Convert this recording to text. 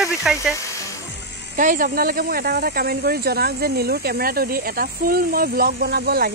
বিষাইছে। গাইজ, আপোনালোকে মোক এটা কথা কমেণ্ট কৰি জনাওক যে নীলুৰ কেমেৰাটো দি এটা ফুল মই ব্লগ বনাব লাগে।